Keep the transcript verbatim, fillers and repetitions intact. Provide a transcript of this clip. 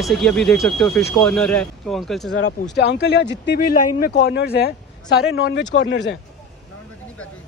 जैसे कि अभी देख सकते हो फिश कॉर्नर है, तो अंकल से ज़रा पूछते हैं। अंकल यहाँ जितनी भी लाइन में कॉर्नर्स हैं सारे non veg corners हैं।